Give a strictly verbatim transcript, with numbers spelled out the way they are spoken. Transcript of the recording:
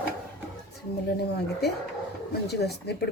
సిమ్లోనే మాగితే మంచిగా వస్తుంది. ఇప్పుడు.